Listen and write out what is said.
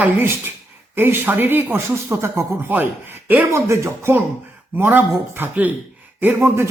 List. এই শারীরিক অসুস্থতা কখন হয়? এর মধ্যে যখন মরা ভোগ থাকে, এর মধ্যে।